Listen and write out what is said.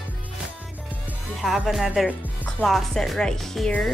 You have another closet right here.